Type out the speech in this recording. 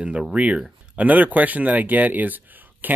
In the rear. Another question that I get is, can